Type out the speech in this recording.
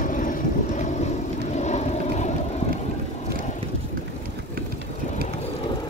(no speech)